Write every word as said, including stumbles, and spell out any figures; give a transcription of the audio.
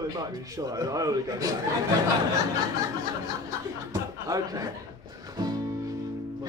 It might be shy, I only go. Okay.